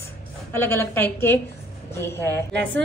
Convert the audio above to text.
अलग अलग टाइप के। ये है लहसुन।